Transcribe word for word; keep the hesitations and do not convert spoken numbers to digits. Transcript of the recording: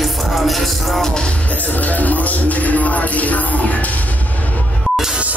Before I make a song, that's a bad motion, nigga know I get it on.